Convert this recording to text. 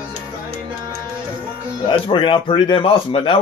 That's working out pretty damn awesome. But now